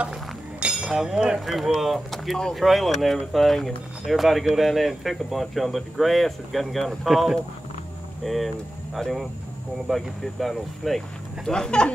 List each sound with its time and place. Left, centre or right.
0.6 s a sound: right
0.8 s speech: centre
1.4 s speech: centre
11.4 s speech: centre